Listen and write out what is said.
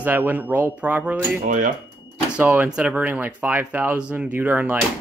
That wouldn't roll properly. Oh, yeah? So instead of earning like 5,000, you'd earn like